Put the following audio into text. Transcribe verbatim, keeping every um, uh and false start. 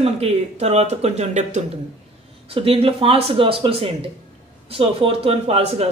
మనకి తర్వాత కొంచెం డెప్త్ ఉంటుంది. సో దీంట్లో ఫాల్స్ గాస్పల్స్ ఏంటి? So fourth one false.